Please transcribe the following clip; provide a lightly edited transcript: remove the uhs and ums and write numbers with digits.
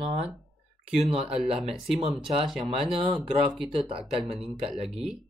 Q0 adalah maximum charge yang mana graf kita tak akan meningkat lagi.